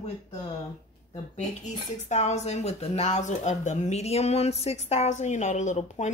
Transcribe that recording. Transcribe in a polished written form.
With the big E6000 with the nozzle of the medium one 6000, you know, the little pointy.